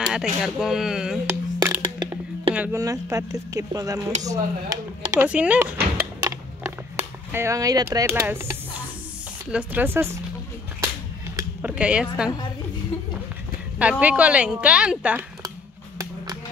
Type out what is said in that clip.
En algunas partes que podamos cocinar. Ahí van a ir a traer los trozos, porque ahí están. A Cuico le encanta.